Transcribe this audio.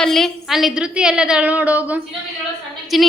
ಅಲ್ಲಿ ಅಲ್ಲಿ ಧೃತಿ ಎಲ್ಲದಾಳ ನೋಡೋಗು. ಚಿನ್ನಿ.